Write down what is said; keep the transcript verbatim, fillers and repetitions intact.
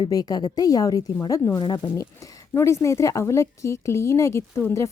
ಬೇಕಾಗುತ್ತೆ. ಯಾವ ರೀತಿ ಮಾಡೋದು ನೋಡೋಣ ಬನ್ನಿ. ನೋಡಿ ಸ್ನೇಹಿತರೆ, ಅವಲಕ್ಕಿ ಕ್ಲೀನಾಗಿತ್ತು ಅಂದರೆ.